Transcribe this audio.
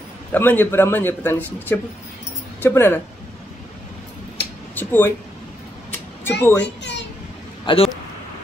రమ్మని చెప్పు, రమ్మని చెప్పు తనిష్ని. చెప్పు చెప్పు నాన్న, చెప్పు ఓయ్, చెప్పు ఓయ్. అదో.